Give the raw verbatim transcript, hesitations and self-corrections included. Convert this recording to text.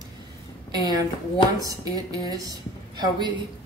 And once it is how we